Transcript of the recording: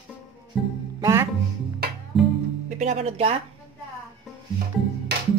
Ma? May pinapanood ka?